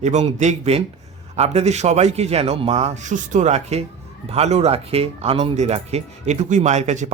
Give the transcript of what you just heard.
এবং দেখবেন। আপনাদের সবাইকে যেন মা সুস্থ রাখে, ভালো রাখে, আনন্দে রাখে, এটুকুই মায়ের কাছে।